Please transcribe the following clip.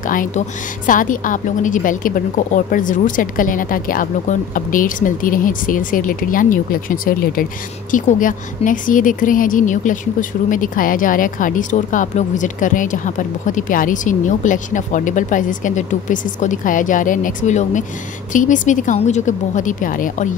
आएँ तो साथ ही आप लोगों ने जी बेल के बटन को और पर ज़रूर सेट कर लेना ताकि आप लोगों को अपडेट्स मिलती रहें सेल से रिलेटेड या न्यू कलेक्शन से रिलेटेड। ठीक हो गया। नेक्स्ट ये देख रहे हैं जी न्यू कलेक्शन को शुरू में दिखाया जा रहा है। खाड़ी स्टोर का आप लोग विजिट कर रहे हैं जहां पर बहुत ही प्यारी सी new collection affordable prices के अंदर 2 पीसेस को दिखाया जा रहा है। नेक्स्ट व्लॉग में 3 पीस भी दिखाऊंगी जो कि बहुत ही प्यारे हैं। और।